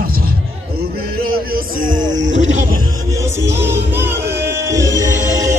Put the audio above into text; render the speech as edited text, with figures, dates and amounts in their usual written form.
Kuja hapa.